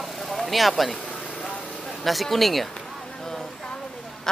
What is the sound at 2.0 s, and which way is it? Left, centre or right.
Speech, centre.